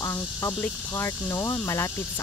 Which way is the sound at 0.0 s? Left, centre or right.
Left.